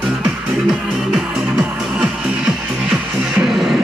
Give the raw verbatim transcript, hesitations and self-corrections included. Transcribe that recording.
(no speech)